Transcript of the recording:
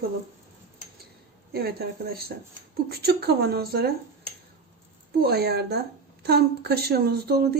Yapalım. Evet arkadaşlar, bu küçük kavanozlara bu ayarda tam kaşığımız dolu.